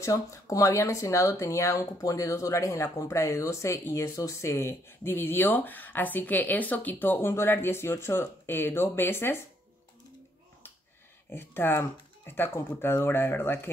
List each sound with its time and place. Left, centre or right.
0.0 s speech: left
11.2 s speech: left